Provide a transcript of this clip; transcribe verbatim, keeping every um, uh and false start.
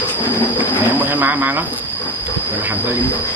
ยังบ่ทันมามาเนาะ เดี๋ยวถามเพื่อนลิ้น